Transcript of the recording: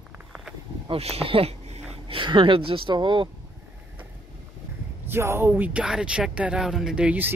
Oh shit. For real, just a hole. Yo, we gotta check that out under there. You see